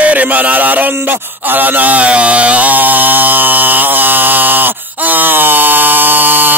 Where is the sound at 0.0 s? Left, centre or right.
Right.